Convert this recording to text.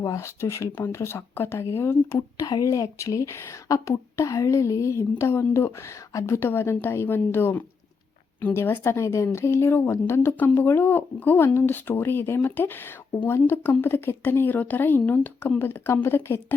ವಾಸ್ತುಶಿಲ್ಪ ಅಂತೂ ಸಖತ್ತಾಗಿದೆ. ಒಂದು ಪುಟ್ಟ ಹಳ್ಳಿ ಆ್ಯಕ್ಚುಲಿ. ಆ ಪುಟ್ಟ ಹಳ್ಳೀಲಿ ಇಂಥ ಒಂದು ಅದ್ಭುತವಾದಂಥ ಈ ಒಂದು ದೇವಸ್ಥಾನ ಇದೆ ಅಂದರೆ ಇಲ್ಲಿರೋ ಒಂದೊಂದು ಕಂಬಗಳಿಗೂ ಒಂದೊಂದು ಸ್ಟೋರಿ ಇದೆ. ಮತ್ತು ಒಂದು ಕಂಬದ ಕೆತ್ತನೆ ಇರೋ ಥರ ಇನ್ನೊಂದು ಕಂಬದ ಕೆತ್ತನೆ.